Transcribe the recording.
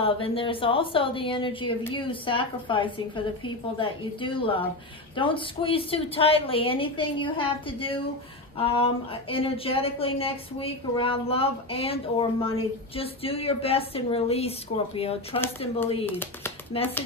And there's also the energy of you sacrificing for the people that you do love. Don't squeeze too tightly. Anything you have to do energetically next week around love and or money, just do your best and release, Scorpio. Trust and believe. Message.